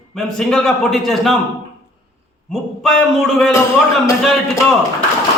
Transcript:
మేము సింగిల్గా పోటీ చేసినాం. 33,000 ఓట్ల మెజారిటీతో.